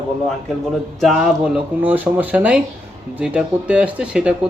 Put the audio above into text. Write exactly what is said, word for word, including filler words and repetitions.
বলো, আঙ্কেল বলো, যা বলো, কোনো সমস্যা নাই। যেটা করতে আসছে সেটা।